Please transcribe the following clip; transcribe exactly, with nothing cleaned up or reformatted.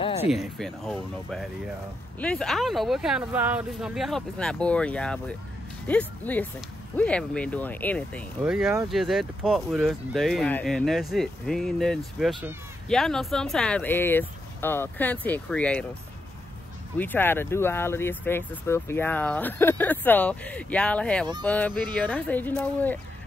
She ain't finna hold nobody, y'all. Listen, I don't know what kind of vlog this is gonna be. I hope it's not boring, y'all, but this, listen, we haven't been doing anything. Well, y'all just at the park with us today, right. and, and that's it. Ain't nothing special. Y'all know sometimes as uh, content creators, we try to do all of this fancy stuff for y'all. So y'all have a fun video. And I said, you know what?